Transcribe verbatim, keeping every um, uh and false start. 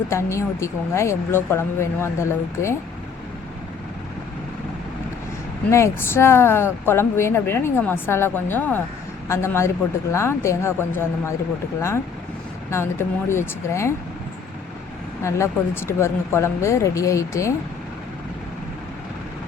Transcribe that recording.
தண்ணியை ஊற்றிக்கோங்க, எவ்வளோ குழம்பு வேணுமோ அந்த அளவுக்கு. இன்னும் எக்ஸ்ட்ரா குழம்பு வேணும் அப்படின்னா நீங்கள் மசாலா கொஞ்சம் அந்த மாதிரி போட்டுக்கலாம், தேங்காய் கொஞ்சம் அந்த மாதிரி போட்டுக்கலாம். நான் வந்துட்டு மூடி வச்சுக்கிறேன். நல்லா கொதிச்சுட்டு பாருங்கள், குழம்பு ரெடி ஆகிட்டு.